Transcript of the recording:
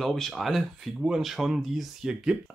Glaube ich, alle Figuren schon, die es hier gibt.